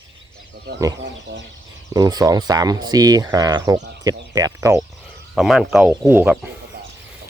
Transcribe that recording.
นี่ หนึ่ง สอง สาม สี่ ห้า หก เจ็ด แปด เก้า ประมาณเก้าคู่ครับ